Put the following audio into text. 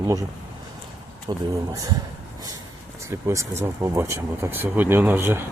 Може, подивимось. Сліпой сказав, побачимо. Так, сьогодні у нас вже.